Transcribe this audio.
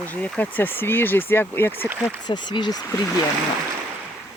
Боже, яка ця свіжість, яка ця свіжість приємна.